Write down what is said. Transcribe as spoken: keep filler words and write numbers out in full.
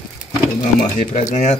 Eu não amarrei para ganhar.